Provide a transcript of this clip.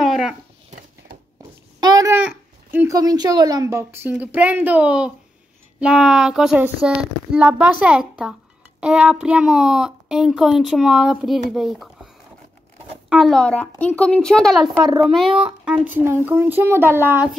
Ora incomincio con l'unboxing. Prendo la cosa, la basetta e apriamo e incominciamo ad aprire il veicolo. Allora, incominciamo dall'Alfa Romeo, anzi no, incominciamo dalla.